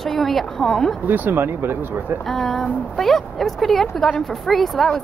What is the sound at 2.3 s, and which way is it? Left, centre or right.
A woman's voice, centre.